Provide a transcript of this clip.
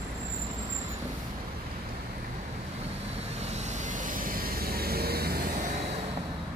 (no speech)